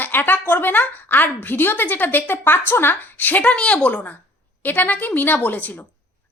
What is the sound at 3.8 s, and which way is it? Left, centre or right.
A woman's voice, left.